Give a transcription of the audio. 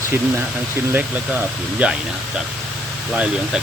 ชิ้นนะฮะทั้งชิ้นเล็กแล้วก็ผืนใหญ่นะฮะจาก ไล่เลียงแต่